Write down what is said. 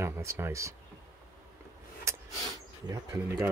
That's nice. Yep, and then you got